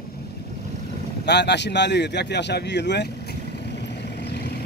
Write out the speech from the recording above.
Machin malere, traktè a chavire l wè.